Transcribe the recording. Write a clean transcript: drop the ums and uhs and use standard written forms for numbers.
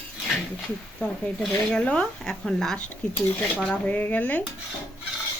তরকারিটা হয়ে গেল। এখন লাস্ট খিচুড়িটা করা হয়ে গেলে।